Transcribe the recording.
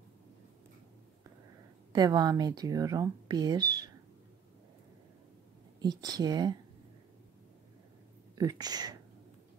Devam ediyorum. 1, 2, 3.